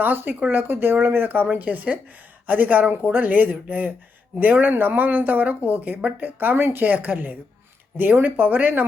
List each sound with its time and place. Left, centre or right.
0.0 s speech: right
0.7 s speech: right